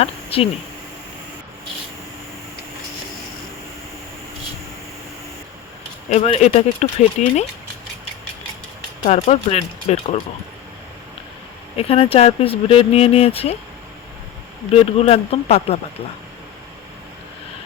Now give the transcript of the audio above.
আর চিনি। এবার এটাকে একটু ফেটিয়ে নিই, তারপর ব্রেড বের করব। এখানে 4 পিস ব্রেড নিয়ে নিয়েছি। ব্রেডগুলো একদম পাতলা পাতলা।